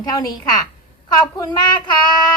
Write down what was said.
เท่านี้ค่ะ ขอบคุณมากค่ะ